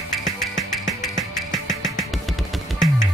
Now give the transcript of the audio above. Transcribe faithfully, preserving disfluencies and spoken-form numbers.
(no speech)